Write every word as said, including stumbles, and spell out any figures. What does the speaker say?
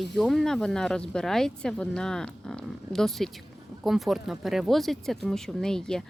Йомна, вона розбирається, вона досить комфортно перевозиться, тому що в неї є